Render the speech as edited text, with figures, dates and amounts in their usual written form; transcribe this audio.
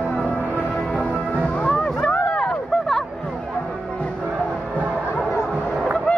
Oh, Charlotte!